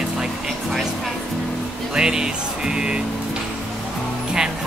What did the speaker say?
It's like encourage me. Ladies who can.